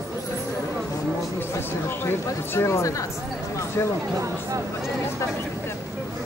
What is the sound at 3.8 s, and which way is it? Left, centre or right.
Speech, left.